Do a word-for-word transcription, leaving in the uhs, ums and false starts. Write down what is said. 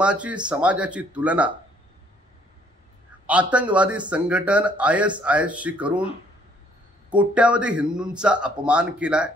समाजाची तुलना आतंकवादी संघटन I S I एसशी करून कोट्यावधी हिंदूंचा अपमान केलाय.